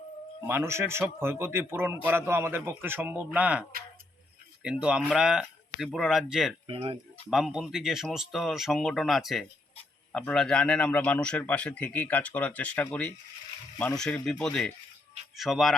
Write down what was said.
মানুষের সব ক্ষয়ক্ষতি পূরণ করা তো আমাদের পক্ষে সম্ভব না, কিন্তু আমরা ত্রিপুরা রাজ্যের বামপন্থী যে সমস্ত সংগঠন আছে, আপনারা জানেন, আমরা মানুষের পাশে থেকেই কাজ করার চেষ্টা করি। মানুষের বিপদে সবার।